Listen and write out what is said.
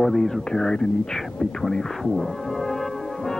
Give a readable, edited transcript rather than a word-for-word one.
Of these were carried in each B-24.